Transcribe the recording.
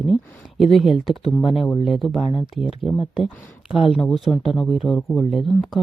ಇದು ಹೆಲ್ತಿಗೆ ತುಂಬಾ ಒಳ್ಳೆಯದು ಬಾಣಂತಿಯರಿಗೆ, ಮತ್ತು ಕಾಲು ನೋವು, ಸೊಂಟ ನೋವು ಇರೋರಿಗೂ ಒಳ್ಳೆಯದು.